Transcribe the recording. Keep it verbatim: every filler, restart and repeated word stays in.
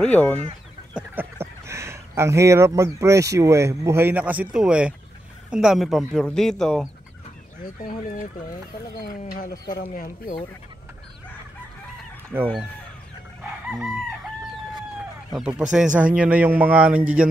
Yun. Ang hirap magpresyo eh. Buhay na kasi to eh. Ang dami pang pure dito. Itong huling ito eh, talagang halos karamihan pure. Yo. Mm. Pagpasensyahan nyo na yung mga nandiyan.